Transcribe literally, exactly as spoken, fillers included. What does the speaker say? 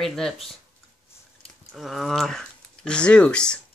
Read lips. Uh, Zeus.